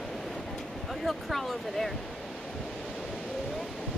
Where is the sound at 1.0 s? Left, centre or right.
Centre.